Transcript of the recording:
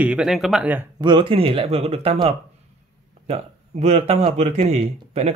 Vậy nên các bạn nhỉ, vừa có thiên hỷ lại vừa có được tam hợp. Vừa được tam hợp vừa được thiên hỷ. Vậy nên.